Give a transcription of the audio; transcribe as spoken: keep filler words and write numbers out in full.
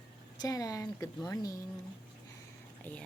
Charan! Good morning! Ayan.